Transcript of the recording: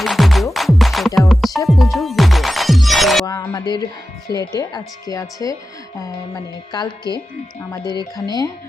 Video, সেটা হচ্ছে পুজোর ভিডিও। তো আমাদের ফ্ল্যাটে আজকে আছে, মানে কালকে আমাদের এখানে।